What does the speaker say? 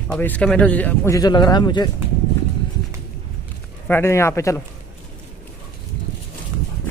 अब इसका मुझे जो लग रहा है, मुझे बैठ यहाँ पे चलो।